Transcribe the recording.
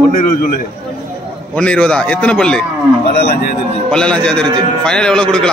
1.20 சொல்லு. 1.20? எத்தனை பல்லு? பல்லெல்லாம் சேர்ந்துருச்சு. பல்லெல்லாம் சேர்ந்துருச்சு. ஃபைனல் எவ்வளோ கொடுக்கலாம்?